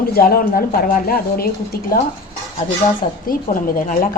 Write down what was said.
ஜலம் இருந்தாலும் பரவாயில்ல, அதோடையே குத்திக்கலாம், அதுதான் சத்து. இப்போ நம்ம இதை நல்லா.